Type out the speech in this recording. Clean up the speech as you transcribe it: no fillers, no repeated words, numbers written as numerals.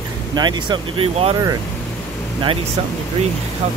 90-something degree water and 90-something degree